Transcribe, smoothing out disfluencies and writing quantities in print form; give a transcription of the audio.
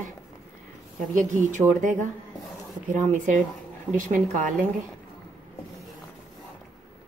जब ये घी छोड़ देगा तो फिर हम इसे डिश में निकाल लेंगे।